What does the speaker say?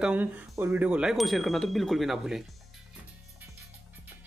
हूँ और वीडियो को लाइक और शेयर करना तो बिल्कुल भी ना भूलें।